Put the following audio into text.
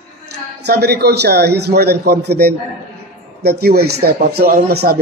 Sabi ni Coach, he's more than confident that you will step up. So, ano masabi?